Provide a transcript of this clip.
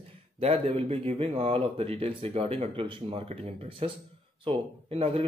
There they will be giving all of the details regarding agricultural marketing and prices. So in agriculture